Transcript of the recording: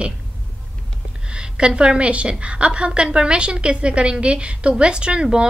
Confirmation, अब हम confirmation कैसे करेंगे? तो वेस्टर्न।